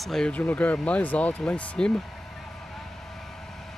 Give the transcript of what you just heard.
Saiu de um lugar mais alto lá em cima.